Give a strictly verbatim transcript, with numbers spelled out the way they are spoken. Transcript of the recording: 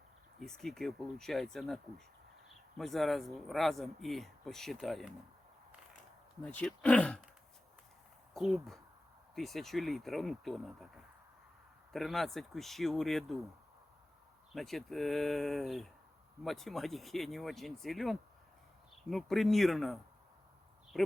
І скільки виходить на кущ. Ми зараз разом і посчитаємо. Значить, куб тисячу літрів, ну, тона така. тринадцять кущів у ряду. Значит, э, в математике я не очень силен. Ну, примерно.